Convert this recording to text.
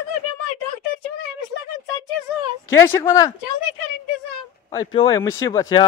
گوٚو بٮ۪مار، ڈاکٹر چھُ وَنان أمِس لَگَن 40,000۔ کیٛاہ چھِکھ وَنان؟ جلدی کر اِنتظام۔ اے پیوٚوے مُصیٖبت یار۔